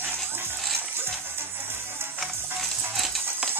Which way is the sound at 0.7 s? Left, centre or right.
Right.